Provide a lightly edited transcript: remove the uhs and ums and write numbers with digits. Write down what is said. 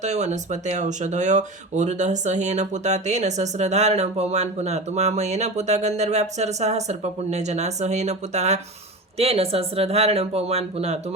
वनस्पते औषधयो उरुदः सहेन पुता तेन सहस्रधारणं पवमान पुनातु मामयेन पुता गन्धर्वाप्सरसाः सर्पपुण्यजना सहेन पुता तेन सहस्रधारणं पवमान पुनातु।